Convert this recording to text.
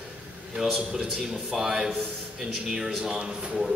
We also put a team of 5 engineers on for